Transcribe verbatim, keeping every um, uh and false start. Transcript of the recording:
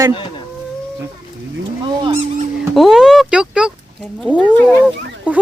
อู้จุกจุก อู้.